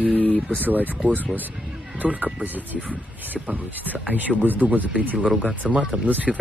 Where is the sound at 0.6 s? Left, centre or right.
Right.